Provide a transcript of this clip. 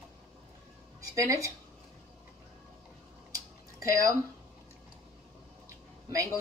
Spinach, kale, mango.